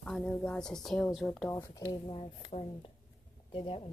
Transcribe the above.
I know, guys, his tail is ripped off. Okay, my friend did that.